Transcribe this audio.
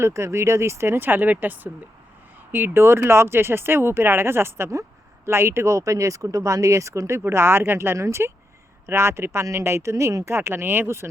Video తీస్తేనే చలి పెట్టేస్తుంది. ఈ డోర్ లాక్ చేసేస్తే ఊపిరాడక చస్తాము. లైట్గా ఓపెన్ చేసుకుంటూ బంద్ చేసుకుంటూ ఇప్పుడు 6 గంటల నుంచి రాత్రి 12 అవుతుంది, ఇంకా అట్లనే కూర్చున్నాం.